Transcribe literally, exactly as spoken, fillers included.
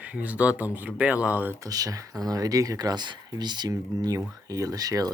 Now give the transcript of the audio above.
Гніздо там зробила, але то ще на Новий рік якраз вісім днів її лишилось.